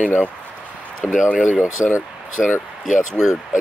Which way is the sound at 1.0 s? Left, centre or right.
Centre.